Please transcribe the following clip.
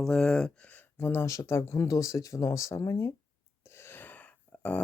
Але вона ще так гундосить в носа мені.